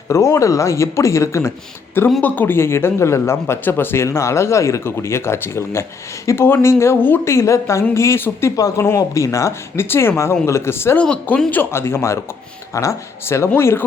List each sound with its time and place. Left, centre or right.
0.1 s speech: left
2.2 s speech: left
10.9 s speech: centre
11.5 s speech: left